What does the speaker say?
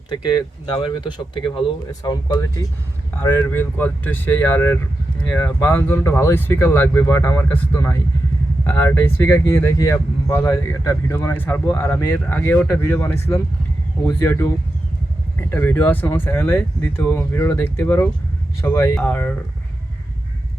থেকে দামের ভিতর সব থেকে ভালো সাউন্ড কোয়ালিটি, আর এর বিল কোয়ালিটি সেই। আর এর বানানোর জন্য একটা ভালো স্পিকার লাগবে, বাট আমার কাছে তো নাই। আর একটা স্পিকার কিনে দেখি বাজায় একটা ভিডিও বানাই ছাড়বো। আর আমি এর আগেও একটা ভিডিও বানাইছিলাম উজিয়া টু, একটা ভিডিও আছে আমার চ্যানেলে, দ্বিতীয় ভিডিওটা দেখতে পারো সবাই। আর।